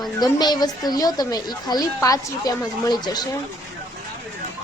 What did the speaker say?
ગમે એ વસ્તુ લ્યો તમે, એ ખાલી 5 રૂપિયામાં જ મળી જશે.